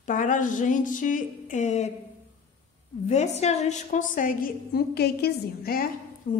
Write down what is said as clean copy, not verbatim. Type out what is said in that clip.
Para a gente ver se a gente consegue um cakezinho, né? Um